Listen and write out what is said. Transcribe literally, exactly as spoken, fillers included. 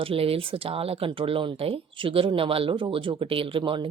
Levels చాలా కంట్రోల్లో ఉంటాయి. షుగర్ ఉన్న వాళ్ళు రోజు ఒకటి ఎర్లీ మార్నింగ్.